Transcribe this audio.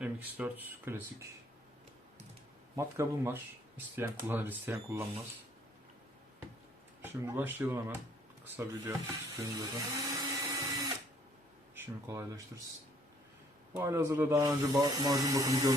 MX-4 klasik matkabım var. İsteyen kullanır, isteyen kullanmaz. Şimdi başlayalım hemen. Kısa bir video yapmak istiyorum zaten. İşimi kolaylaştırsın. Bu halihazırda daha önce macun bakımı.